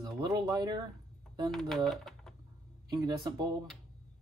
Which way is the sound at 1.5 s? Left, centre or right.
Centre.